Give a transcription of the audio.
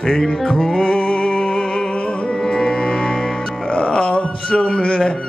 Im Chor auf zum